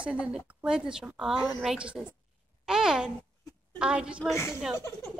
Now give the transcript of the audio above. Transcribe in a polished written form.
Sin and to cleanse us from all unrighteousness. And I just wanted to know,